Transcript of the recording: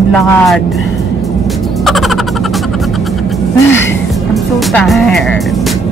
Lakad. I'm so tired.